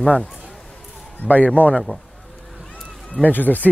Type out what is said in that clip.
Bayern Monaco, Manchester City.